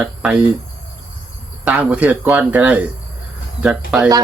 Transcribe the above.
ากไปต่างประเทศก่อนก็ได้ อยากไป